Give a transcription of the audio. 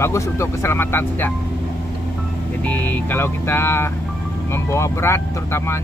Bagus untuk keselamatan saja. Jadi kalau kita membawa berat, terutama.